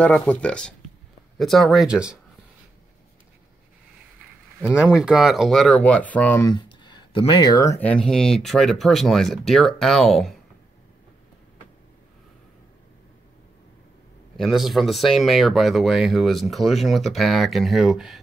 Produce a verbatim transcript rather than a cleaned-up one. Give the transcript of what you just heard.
Fed up with this. It's outrageous. And then we've got a letter, what, from the mayor, and he tried to personalize it. Dear Al. And this is from the same mayor, by the way, who is in collusion with the P A C and who